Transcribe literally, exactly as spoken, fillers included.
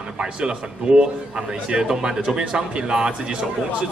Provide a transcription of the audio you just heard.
摆设了很多他们一些动漫的周边商品啦，自己手工制。